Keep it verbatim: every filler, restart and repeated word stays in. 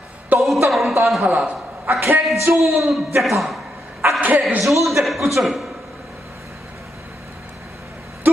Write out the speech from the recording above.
To taron tan hala a khek zul deta a khek zul det ku chun.